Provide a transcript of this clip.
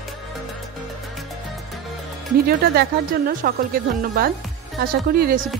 ভিডিওটা দেখার জন্য সকলকে ধন্যবাদ। আশা করি রেসিপি।